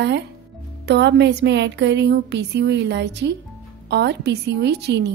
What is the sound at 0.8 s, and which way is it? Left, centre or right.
A woman's voice, right.